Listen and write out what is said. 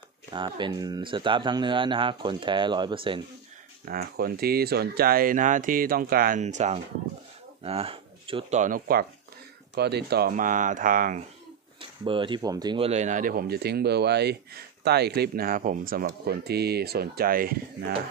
นะเป็นสตาฟทั้งเนื้อนะฮะคนแท้100%นะคนที่สนใจนะที่ต้องการสั่ง นะชุดต่อนกกวัก ก็ติดต่อมาทาง เบอร์ที่ผมทิ้งไว้เลยนะเดี๋ยวผมจะทิ้งเบอร์ไว้ใต้คลิปนะครับผมสำหรับคนที่สนใจนะ